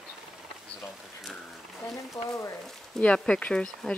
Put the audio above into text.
Is it on picture? Send him forward. Yeah, pictures. I